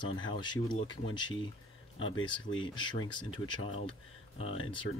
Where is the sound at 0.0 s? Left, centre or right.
Centre.